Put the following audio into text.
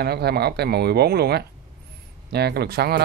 Nó có thể bằng ốc tới M14 luôn á nha, cái lực xoắn của nó.